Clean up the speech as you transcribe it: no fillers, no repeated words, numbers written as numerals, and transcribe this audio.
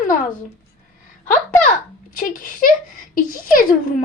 Lazım. Hatta çekişte iki kez vurmam.